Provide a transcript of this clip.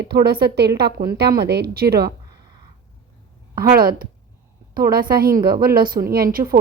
थोडंसं तेल टाकून त्यामध्ये जिरं, हळद, थोडासा हिंग व लसूण यांची.